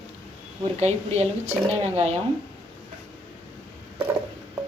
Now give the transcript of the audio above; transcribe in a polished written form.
ஒரு கைப்பிடி அளவு சின்ன வெங்காயம்.